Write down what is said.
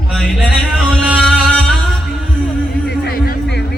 ไปแล้วล่ะ